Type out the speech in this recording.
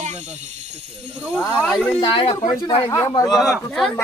అయ్యింది ఆయా పోయింది పోయి ఏమో కూర్చొని.